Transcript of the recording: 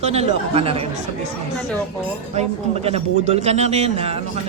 Ikaw, naloko ka na rin sa business? Naloko? Ay, kumbaga nabudol ka na rin, na ano ka na.